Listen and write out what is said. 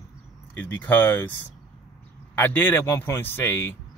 is because I did at one point say